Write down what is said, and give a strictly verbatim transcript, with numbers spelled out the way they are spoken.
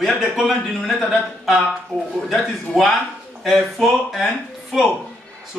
We have the common denominator that uh, that is one, uh, four, and four.